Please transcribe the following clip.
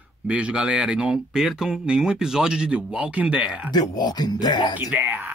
Beijo, galera, e não percam nenhum episódio de The Walking Dead. The Walking Dead. The Walking Dead.